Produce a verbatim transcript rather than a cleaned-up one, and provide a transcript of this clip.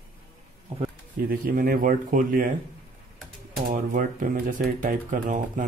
और फिर ये देखिए मैंने वर्ड खोल लिया है और वर्ड पे मैं जैसे टाइप कर रहा हूँ अपना।